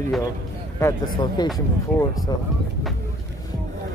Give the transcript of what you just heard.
Video at this location before, so.